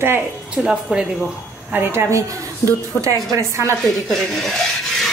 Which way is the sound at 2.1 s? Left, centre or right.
Right.